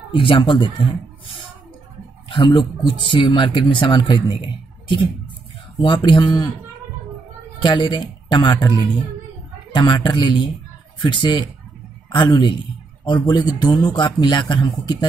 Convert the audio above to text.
Example देते हैं, हम लोग कुछ मार्केट में सामान खरीदने गए, ठीक है, वहाँ पर हम क्या ले रहे हैं, टमाटर ले लिए, फिर से आलू ले लिए और बोले कि दोनों को आप मिलाकर हमको कितना।